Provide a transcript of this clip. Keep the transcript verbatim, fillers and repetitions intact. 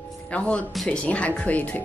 然后腿型还可以，腿。